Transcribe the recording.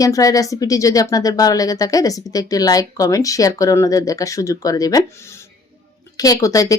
Fry রেসিপিটি যদি আপনাদের ভালো লেগে থাকে, রেসিপিতে একটি like, comment, share করে অন্যদের দেখার সুযোগ করে দিবেন। খেয়ে কোথায় থেকে।